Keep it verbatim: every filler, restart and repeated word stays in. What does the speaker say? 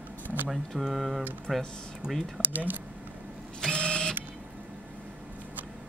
I'm going to press read again.